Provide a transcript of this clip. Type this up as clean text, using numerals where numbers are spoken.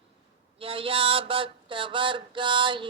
యయా భక్తవర్గా.